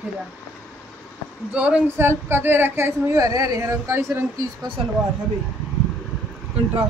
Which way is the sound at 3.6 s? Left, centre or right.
Right.